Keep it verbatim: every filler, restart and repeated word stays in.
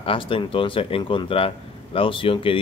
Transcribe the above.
Hasta entonces encontrar la opción que